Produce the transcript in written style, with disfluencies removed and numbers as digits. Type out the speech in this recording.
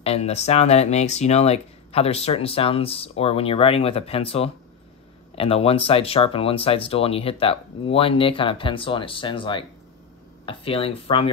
And the sound that it makes, you know, like how there's certain sounds, or when you're writing with a pencil and the one side's sharp and one side's dull, and you hit that one nick on a pencil and it sends like a feeling from your